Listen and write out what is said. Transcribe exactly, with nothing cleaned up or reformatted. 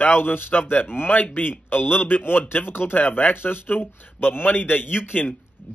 Thousand, stuff that might be a little bit more difficult to have access to, but money that you can